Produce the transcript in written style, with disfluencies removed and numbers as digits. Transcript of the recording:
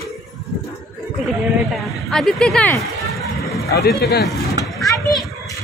ठीक है बेटा। आदित्य कहाँ है? आदित्य कहाँ है?